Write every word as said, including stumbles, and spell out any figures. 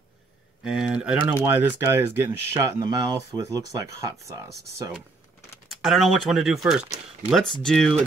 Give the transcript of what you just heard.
And I don't know why this guy is getting shot in the mouth with looks like hot sauce. So I don't know which one to do first. Let's do